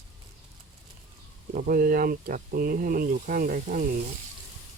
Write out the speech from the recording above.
เราพยายามจัดตรงนี้ให้มันอยู่ข้างใดข้างหนึ่งนะ